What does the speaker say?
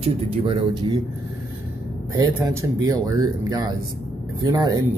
To Gbyte OG. Pay attention, be alert, and guys, if you're not in